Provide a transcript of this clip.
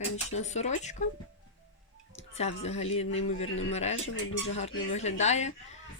Нічна сорочка. Ця взагалі неймовірно мережева, дуже гарно виглядає.